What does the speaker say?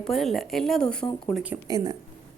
പോലെയല്ല, എല്ലാ ദിവസവും കുളിക്കും എന്ന്.